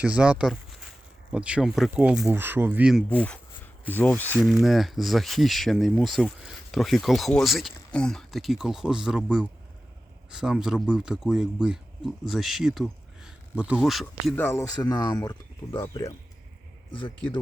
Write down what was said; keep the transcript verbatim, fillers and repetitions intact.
Амортизатор. От в чому прикол був, що він був зовсім не захищений, мусив трохи колхозить. Он такий колхоз зробив. Сам зробив таку якби защиту, бо того, що кидало все на аморт туди прям. Закидував.